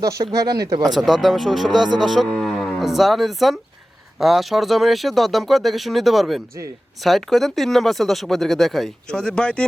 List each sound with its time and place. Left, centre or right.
0.0 s speech: right
0.9 s speech: centre